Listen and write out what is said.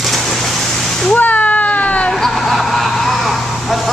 Whoa!